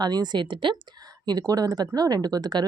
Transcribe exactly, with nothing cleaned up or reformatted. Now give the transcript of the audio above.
அதையும் சேர்த்துட்டு இது கூட வந்து பார்த்திங்கன்னா ரெண்டு கொத்து கரு.